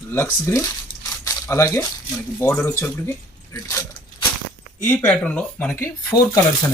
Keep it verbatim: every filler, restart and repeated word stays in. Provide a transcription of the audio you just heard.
Lux green, అలాగే మనకి border వచ్చేప్పటికి రెడ్ కలర్. ఈ ప్యాటర్న్ లో మనకి ఫోర్ కలర్స్.